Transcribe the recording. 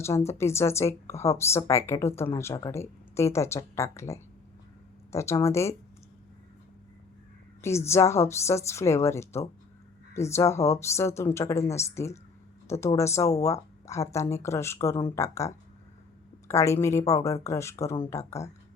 त्याच्यानंतर पिझ्झाचं एक हर्ब्सचं पॅकेट होतं माझ्याकडे, ते त्याच्यात टाकलं आहे. त्याच्यामध्ये पिझ्झा हर्ब्सचाच फ्लेवर येतो. पिझ्झा हर्ब्स जर तुमच्याकडे नसतील तर थोडासा ओवा हाताने क्रश करून टाका, काळी मिरी पावडर क्रश करून टाका.